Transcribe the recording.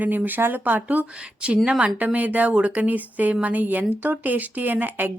నిమిషాల పాటు చిన్న మంట మీద ఉడకనిస్తే మన ఎంతో టేస్టీ అయిన ఎగ్.